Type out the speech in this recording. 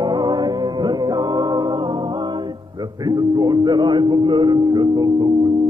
The sky. Their faces gaunt, their eyes were blurred, and shirts all soaked with.